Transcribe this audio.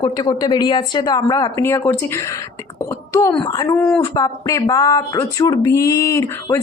করতে করতে বেরিয়ে আসছে। তো আমরাও happy new year করছি। কত মানুষ, বাপরে বাপ, প্রচুর ভিড়। ওই।